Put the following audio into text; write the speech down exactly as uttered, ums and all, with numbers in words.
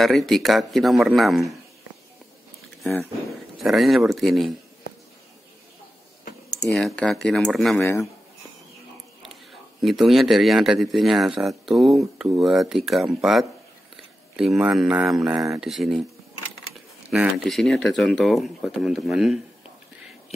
Cari di kaki nomor enam. Nah, caranya seperti ini. Ya, kaki nomor enam ya. Ngitungnya dari yang ada titiknya satu, dua, tiga, empat, lima, enam. Nah, di sini. Nah, di sini ada contoh buat teman-teman.